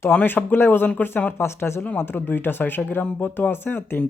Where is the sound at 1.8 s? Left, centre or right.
Left.